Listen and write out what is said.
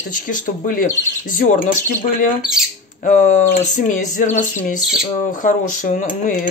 Чтобы были зернышки, были смесь, зерносмесь хорошая. Мы